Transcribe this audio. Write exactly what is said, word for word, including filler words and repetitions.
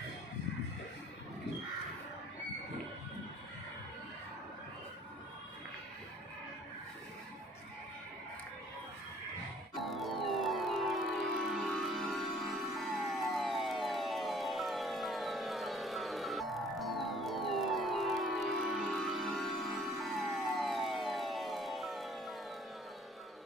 (no speech)